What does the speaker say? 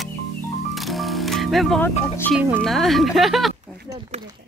मैं बहुत अच्छी हूँ ना।